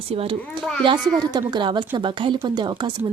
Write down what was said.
ఈ రాశివారు తమకు రావాల్సిన బకాయిలు పొందే అవకాశం ఉంది.